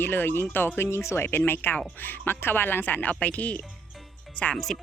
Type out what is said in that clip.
เลยยิ่งโตขึ้นยิ่งสวยเป็นไม้เก่า มัคควานรังสรรค์เอาไปที่ 30